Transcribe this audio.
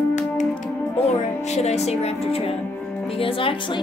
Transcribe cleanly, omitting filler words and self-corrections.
Or should I say Raptor Trap? Because I actually